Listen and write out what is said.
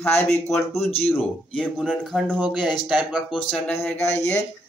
5 equal to 0, ये गुणनखंड हो गया। इस टाइप का क्वेश्चन रहेगा ये।